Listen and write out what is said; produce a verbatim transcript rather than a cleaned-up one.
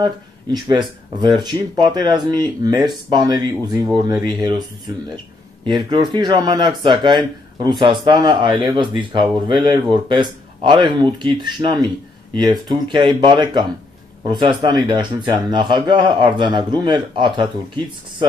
Ինչպես վերջին պատերազմի մեր սպաների ու զինվորների հերոսությունն էր։ Երկրորդի ժամանակ, սակայն, Ռուսաստանը այլևս դիրքավորվել էր որպես Արևմուտքի թշնամի և Թուրքիայի բարեկամ։ Ռուսաստանի Դաշնության նախագահը արձանագրում էր Աթաթուրքից սկսած։